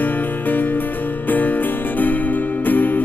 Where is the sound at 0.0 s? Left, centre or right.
Left.